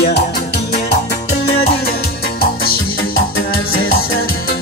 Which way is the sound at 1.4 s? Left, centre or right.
Left.